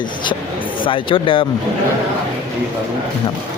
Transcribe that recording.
ใส่ชุดเดิม นะครับ